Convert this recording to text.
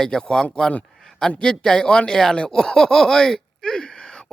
เจ้าของก่อน อันจิตใจอ่อนแอเลย โอ้ย